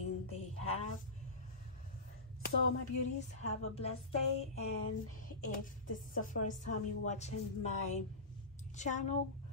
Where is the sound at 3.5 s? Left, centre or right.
Centre.